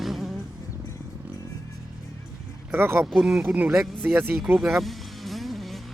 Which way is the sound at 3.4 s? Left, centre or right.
Right.